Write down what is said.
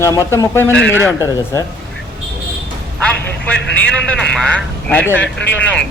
మొత్తం 30 మంది మీరే ఉంటారు కదా సార్? 30 నేనుండనమ్మా, నేను అదే. ఫ్యాక్టరీలోనే.